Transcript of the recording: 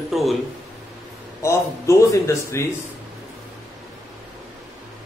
Control of those industries.